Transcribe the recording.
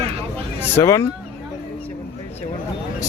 7.